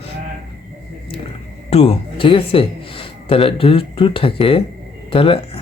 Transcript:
Two, ঠিক আছে? তাহলে যদি টু থাকে তাহলে।